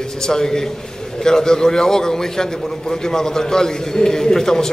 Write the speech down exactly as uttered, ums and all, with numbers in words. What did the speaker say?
Se sabe que, que ahora tengo que volver a Boca, como dije antes, por un, por un tema contractual y que, que el préstamo se